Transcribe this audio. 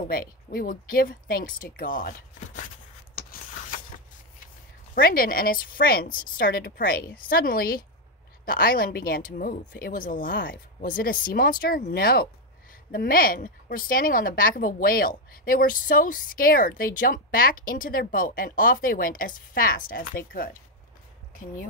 Away. We will give thanks to God. Brendan and his friends started to pray. Suddenly, the island began to move. It was alive. Was it a sea monster? No. The men were standing on the back of a whale. They were so scared they jumped back into their boat and off they went as fast as they could. Can you